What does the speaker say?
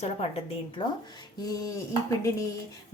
పడ్డది దీంట్లో. ఈ పిండిని.